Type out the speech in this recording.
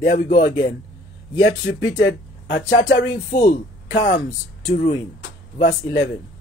There we go again. Yet repeated, a chattering fool comes to ruin. Verse 11.